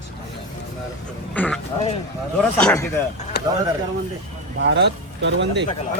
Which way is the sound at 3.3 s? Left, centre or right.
Left.